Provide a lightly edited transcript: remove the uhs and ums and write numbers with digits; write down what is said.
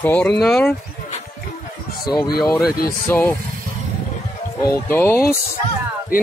Corner. So we already saw all those. In